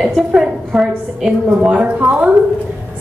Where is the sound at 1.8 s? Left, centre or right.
Right.